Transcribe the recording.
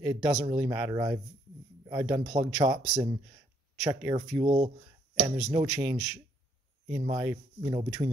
It doesn't really matter. I've done plug chops and checked air fuel, and there's no change in my, you know, between